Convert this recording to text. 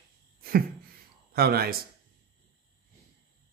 How nice.